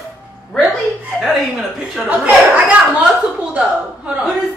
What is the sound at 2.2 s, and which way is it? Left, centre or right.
Speech, right.